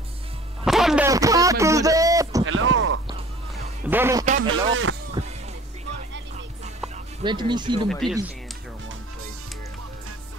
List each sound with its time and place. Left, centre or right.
0.7 s a sound: centre
2.4 s a sound: right
3.8 s music: centre
4.4 s speech: right
5.2 s music: centre
7.2 s speech: centre
7.9 s speech: centre